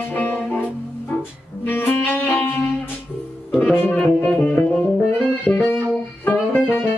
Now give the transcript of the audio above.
(no speech)